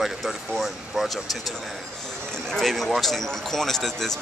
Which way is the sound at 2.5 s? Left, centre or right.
Centre.